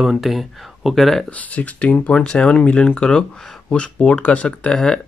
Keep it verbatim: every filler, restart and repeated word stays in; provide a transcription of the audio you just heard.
बनते हैं। वो कह रहा है sixteen point seven million crore वो सपोर्ट कर सकता है।